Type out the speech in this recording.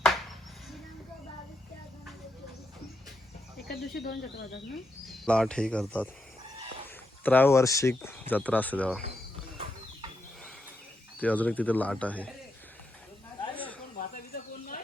एका दिवशी दोन जत्रा होतात ना? लाट हे करतात. त्रैवार्षिक जत्रा असते तेव्हा. ते अजून एक तिथे लाट आहे.